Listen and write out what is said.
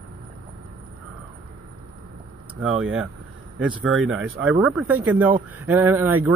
Oh yeah, it's very nice. I remember thinking though, and I agree.